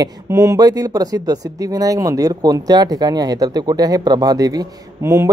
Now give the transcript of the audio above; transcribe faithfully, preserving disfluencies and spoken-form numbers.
मुंबईतील प्रसिद्ध सिद्धिविनायक मंदिर कोणत्या ठिकाणी आहे? तर ते कुठे आहे? प्रभादेवी. मुंबई.